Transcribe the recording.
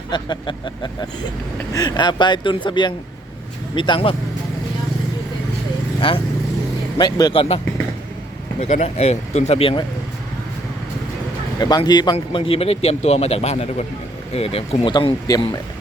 อ่ะไปตุนเสบียง มีตังค์ป่ะ อ่ะ ไม่เบิกก่อนป่ะ เบิกก่อนนะเออตุนเสบียงไว้ แต่บางทีไม่ได้เตรียมตัวมาจากบ้านนะทุกคนเออเดี๋ยวคุณหมูต้องเตรียม